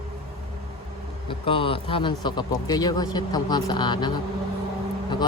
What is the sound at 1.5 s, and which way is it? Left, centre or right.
Speech, centre.